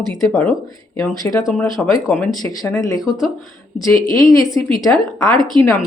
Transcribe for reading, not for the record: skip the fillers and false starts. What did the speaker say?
দিতে পারো এবং সেটা তোমরা সবাই কমেন্ট সেকশানে লেখো তো যে এই রেসিপিটার আর কি নাম।